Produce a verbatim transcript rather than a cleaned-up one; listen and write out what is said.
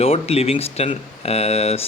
Lord Livingstone.